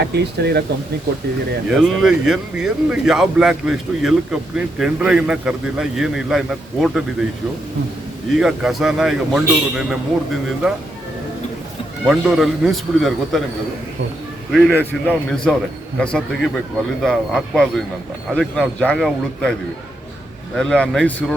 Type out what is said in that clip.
Black ಲಿಸ್ಟಲ್ಲಿರೋ company ಕೊಟ್ಟಿದ್ದೀರಿ ಅಂತ. ಎಲ್ಲಿ ಎಲ್ಲಿ ಎಲ್ಲಿ ಯಾವ ಬ್ಲ್ಯಾಕ್ ಲಿಸ್ಟು, ಎಲ್ಲಿ ಕಂಪ್ನಿ? ಟೆಂಡ್ರೆ ಇನ್ನ ಕರೆದಿಲ್ಲ, ಏನಿಲ್ಲ, ಇನ್ನ ಕೋರ್ಟಲ್ಲಿದೆ ಇಶ್ಯೂ. ಈಗ ಕಸನ ಈಗ ಮಂಡೂರು ನಿನ್ನೆ 3 ದಿನದಿಂದ ಮಂಡೂರಲ್ಲಿ ನಿಲ್ಲಿಸ್ಬಿಟ್ಟಿದ್ದಾರೆ, ಗೊತ್ತಾ ನಿಮ್ಗೆ ಅದು? 3 ಡೇಸಿಂದ ಅವ್ರು ನಿಲ್ಸವ್ರೆ, ಕಸ ತೆಗಿಬೇಕು, ಅಲ್ಲಿಂದ ಹಾಕ್ಬಾರ್ದು ಇನ್ನಂತ. ಅದಕ್ಕೆ ನಾವು ಜಾಗ ಹುಡುಕ್ತಾ ಇದೀವಿ ಎಲ್ಲ ನೈಸ್ ರೋಡ್.